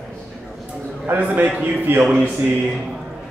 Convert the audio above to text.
How does it make you feel when you see